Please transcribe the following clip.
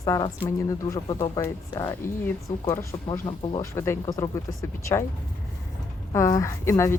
Зараз мені не дуже подобається. І цукор, щоб можна було швиденько зробити собі чай. І навіть